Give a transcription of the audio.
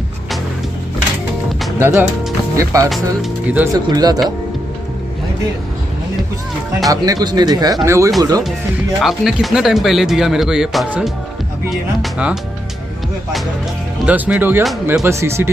दादा, ये पार्सल इधर से खुला था। मैंने कुछ देखा नहीं। आपने कुछ नहीं देखा है, मैं वही बोल रहा हूँ। आपने कितना टाइम पहले दिया मेरे को ये पार्सल? अभी ये ना? हाँ। हो गए 5-10 मिनट। 10 मिनट हो गया। मेरे पास सीसीटीवी।